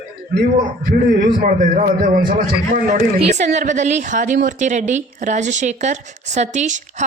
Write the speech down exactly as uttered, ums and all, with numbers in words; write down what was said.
ನೀವು feed use ಮಾಡ್ತಾ ಇದ್ದೀರಾ, ಅದೇ ಒಂದ್ಸಲ ಚೆಕ್ ಮಾಡಿ ನೋಡಿ. ಈ ಸಂದರ್ಭದಲ್ಲಿ ಆದಿಮೂರ್ತಿ ರೆಡ್ಡಿ, ರಾಜಶೇಖರ್, ಸತೀಶ್.